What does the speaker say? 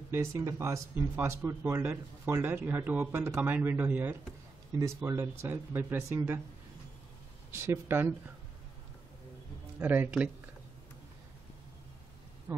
Placing the fast in fastboot folder, you have to open the command window here in this folder itself by pressing the shift and right click.